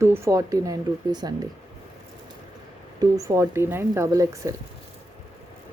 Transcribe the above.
₹249 అండి. 249, XXL.